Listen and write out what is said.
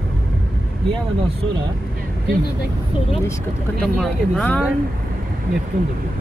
Viyana'dan sonra Nice katamaran. Neptun'dur.